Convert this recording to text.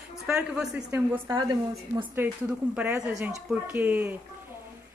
Espero que vocês tenham gostado. Eu mostrei tudo com pressa, gente, porque